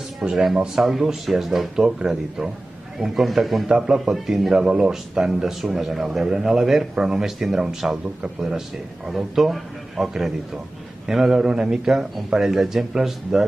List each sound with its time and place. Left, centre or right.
0.2 s a man's voice: centre